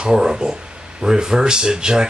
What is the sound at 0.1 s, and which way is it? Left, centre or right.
Speech, centre.